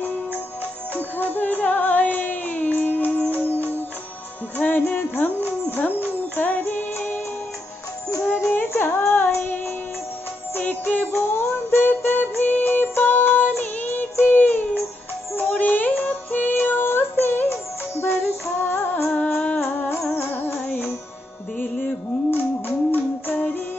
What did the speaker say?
घबराए, घन धम धम करे घर जाए। एक बूंद कभी पानी की मोरे अखियों से बरसाए, दिल हुम हुम करे।